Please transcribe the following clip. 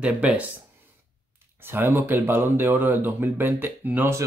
The Best. Sabemos que el Balón de Oro del 2020 no se